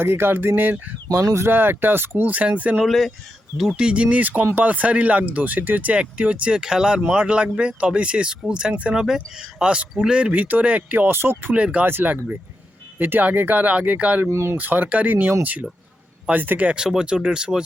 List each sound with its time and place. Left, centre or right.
0.0 s speech: right
2.7 s speech: centre
3.6 s speech: centre
9.0 s speech: centre
10.3 s speech: right
11.5 s speech: centre
11.9 s speech: right
14.3 s speech: right
14.5 s speech: right
16.6 s speech: centre